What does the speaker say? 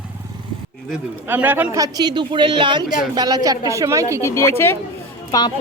আমরা এখন খাচ্ছি দুপুরের লাঞ্চ, বেলা 4টের সময়। কি কি দিয়েছে? পাঁপড়।